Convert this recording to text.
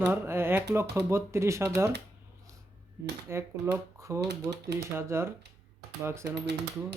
আপনার 1,32,000, 1,32,000 ভাগ 96 ইন্টু।